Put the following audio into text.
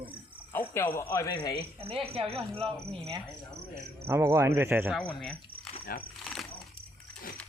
เอาแก้วอ้อยไปไผ อันนี้แก้วย้อนเราหนีไหม เอาบอกว่าอันไปใส่ เสาหนไหม ครับ